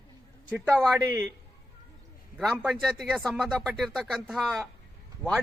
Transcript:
ಚಿಟ್ಟವಾಡಿ ಗ್ರಾಮ ಪಂಚಾಯತಿಗೆ ಸಂಬಂಧಪಟ್ಟಿರ್ತಕ್ಕಂತಹ ವಾರ್ಡ್.